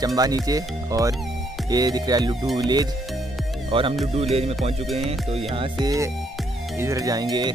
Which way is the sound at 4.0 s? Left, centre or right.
Right.